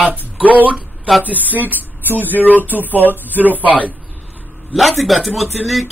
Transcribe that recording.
@gold36202405. Látìgbà tí mo ti ní.